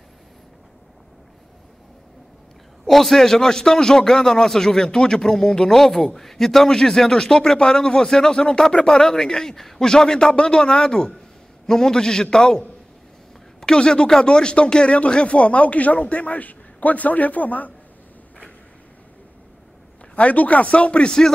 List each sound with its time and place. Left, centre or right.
2.8 s a man's voice: centre; by 17.7 s left
20.2 s speech: left